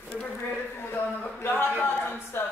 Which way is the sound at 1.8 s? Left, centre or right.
Left.